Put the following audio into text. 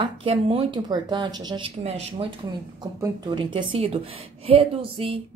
Que é muito importante, a gente que mexe muito com pintura em tecido, reduzir.